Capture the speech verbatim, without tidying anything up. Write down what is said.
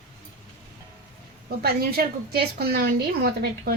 ఓ పది నిమిషాలు కుక్ చేసుకుందామండి మూత పెట్టుకొని.